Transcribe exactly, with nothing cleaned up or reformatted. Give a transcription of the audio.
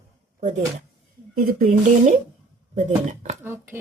పుదీనా. ఇది పిండిని పుదీనా. ఓకే.